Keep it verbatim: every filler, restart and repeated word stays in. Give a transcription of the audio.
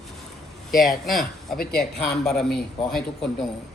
แจกนะเอาไปแจกทานบารมี ขอให้ทุกคนจง